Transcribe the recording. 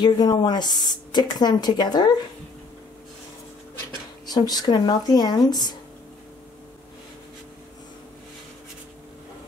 You're going to want to stick them together. So I'm just going to melt the ends.